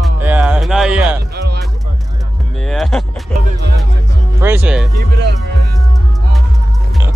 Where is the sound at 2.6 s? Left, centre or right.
Centre.